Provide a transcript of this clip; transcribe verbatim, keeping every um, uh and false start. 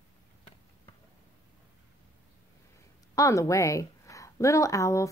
On the way, Little Owl